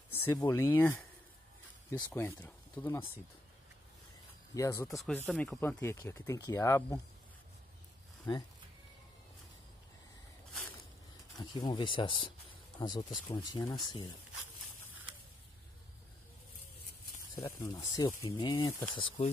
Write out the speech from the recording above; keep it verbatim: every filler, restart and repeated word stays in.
Cebolinha e os coentros, tudo nascido. E as outras coisas também que eu plantei aqui. Aqui tem quiabo, né? Aqui vamos ver se as, as outras plantinhas nasceram. Será que não nasceu? Pimenta, essas coisas.